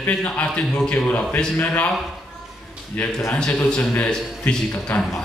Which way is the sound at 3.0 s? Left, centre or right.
Centre.